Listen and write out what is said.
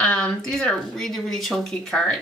These are really, really chunky cards.